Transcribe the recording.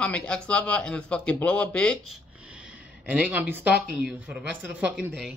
Comic ex-lover and his fucking blow up bitch. And they're gonna be stalking you for the rest of the fucking day.